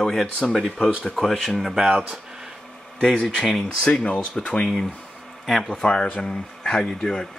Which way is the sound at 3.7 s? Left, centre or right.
Centre.